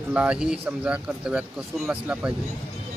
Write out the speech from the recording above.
कुठलाही समजा कर्तव्यात कसूर नसला पाहिजे.